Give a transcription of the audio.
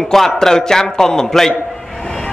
គាត់ត្រូវចាំកុំបំភ្លេច។